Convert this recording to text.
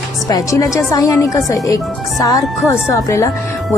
स्पॅच्युलाच्या साहाय्याने कसं एक सारखं असं आपल्याला.